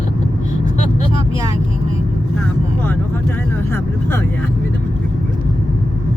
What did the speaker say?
ชอบยายแข็งแรง ถามเขาก่อนว่าเขาจะให้เราทำหรือเปล่ายายไม่ต้อง